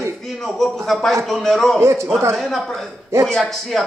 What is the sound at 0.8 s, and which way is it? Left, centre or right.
A man's voice, centre.